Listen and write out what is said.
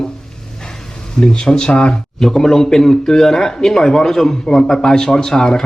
1ช้อนชาแล้วก็มาลงเป็นเกลือนะฮะนิดหน่อยพอท่านผู้ชมประมาณปลายๆช้อนชานะครั